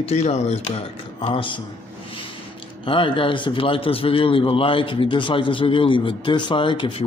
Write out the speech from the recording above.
$3 back. Awesome. Alright guys, if you like this video, leave a like. If you dislike this video, leave a dislike. If you